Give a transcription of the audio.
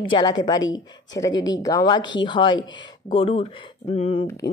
জ্বালাতে পারি, সেটা যদি গাওয়া ঘি হয়, গরুর।